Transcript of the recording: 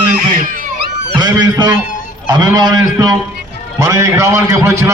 నుంచి ప్రేమిస్తూ అభిమానిస్తూ మన ఈ గ్రామానికి ఎప్పుడు వచ్చినా.